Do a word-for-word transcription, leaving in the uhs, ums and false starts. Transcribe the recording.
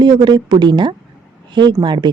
ಪುಳಿಯೋಗರೆ ಪುಡಿನ ಹೇಗೆ ಮಾಡಬೇಕು?